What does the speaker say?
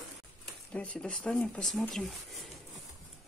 Давайте достанем, посмотрим.